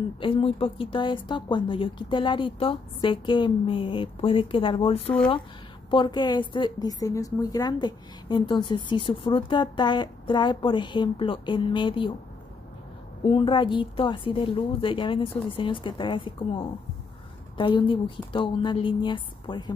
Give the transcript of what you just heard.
Es muy poquito esto. Cuando yo quite el arito, sé que me puede quedar bolsudo porque este diseño es muy grande. Entonces, si su fruta trae, por ejemplo, en medio un rayito así de luz, ya ven esos diseños que trae así como trae un dibujito, unas líneas, por ejemplo.